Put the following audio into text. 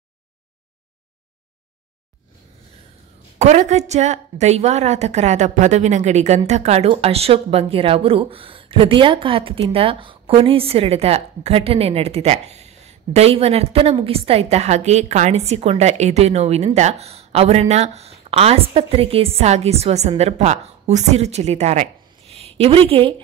ಕೊರಗಜ್ಜ ದೈವಾರಾಧಕರಾದ ಪದವಿನಂಗಡಿ ಗಂಧಕಾಡು ಅಶೋಕ್ ಬಂಗೇರ ಅವರು ಹೃದಯಾಘಾತದಿಂದ ಕೊನೆಯುಸಿರೆಳೆದ ಘಟನೆ ನಡೆದಿದೆ. ದೈವನರ್ತನ ಮುಗಿಸ್ತಾ ಇದ್ದ ಹಾಗೆ ಕಾಣಿಸಿಕೊಂಡ ಎದೆ ನೋವಿನಿಂದ ಅವರನ್ನ ಆಸ್ಪತ್ರೆಗೆ ಸಾಗಿಸುವ ಸಂದರ್ಭ ಉಸಿರು ಚೆಲ್ಲಿದ್ದಾರೆ. ಇವರಿಗೆ